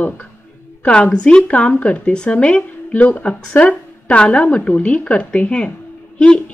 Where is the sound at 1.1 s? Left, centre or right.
Left.